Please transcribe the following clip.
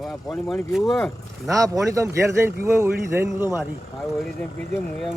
પાણી પાણી પીવું હે? ના, પાણી તો આમ ઘેર જઈને પીવું હોય, ઓયડી જઈને હું તો મારી. મારું ઓળી જઈને પીજો, હું એમ.